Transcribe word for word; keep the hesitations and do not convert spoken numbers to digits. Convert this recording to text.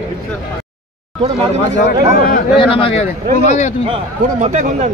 थोडं मागे मागे. मागे. थोडं मागे.